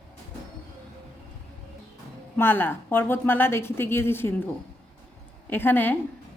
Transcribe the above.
মালা, পর্বতমালা দেখিতে গিয়েছি সিন্ধু। এখানে।